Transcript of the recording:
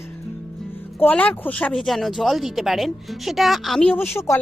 কলার খোসা ভেজানো জল দিতে পারেন। সেটা আমি অবশ্য কলা